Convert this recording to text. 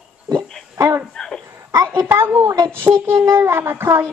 I don't. If I want a chicken though, I'm gonna call you.